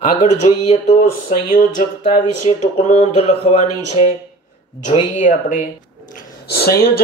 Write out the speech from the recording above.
આગળ જોઈએ તો સંયોજકતા વિશે ટૂંકનોંધ લખવાની છે. જોઈએ આપણે સંયોજક.